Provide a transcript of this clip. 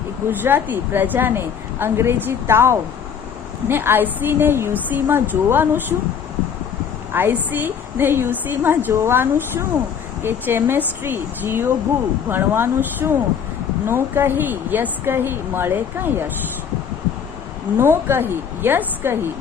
ગુજરાતી પ્રજાને અંગ્રેજી તાવ ને આઈસી ને યુસીમાં જોવાનું શું? આઈસી ને યુસીમાં જોવાનું શું? કે કેમેસ્ટ્રી, જીઓ, ભૂ ભણવાનું શું? નો કહી યસ કહી મળે કાં યશ? નો કહી યસ કહી.